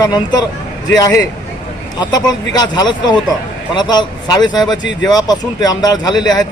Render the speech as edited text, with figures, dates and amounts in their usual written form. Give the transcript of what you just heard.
नंतर जे आहे आतापर्यंत विकास झालाच नव्हतं, पण आता सावे साहेबाची जेव्हापासून ते आमदार झालेले आहेत.